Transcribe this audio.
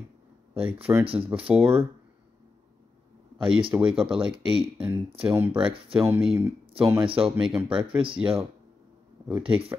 Like, for instance, before, I used to wake up at like 8 and film myself making breakfast. Yo, it would take